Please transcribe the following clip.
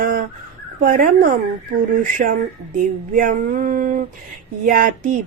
परमं पुरुषं दिव्यं याति.